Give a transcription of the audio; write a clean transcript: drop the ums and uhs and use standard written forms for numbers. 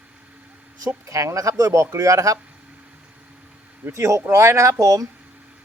ชุบแข็งนะครับด้วยบ่อเกลือนะครับ อยู่ที่ 600 นะครับผม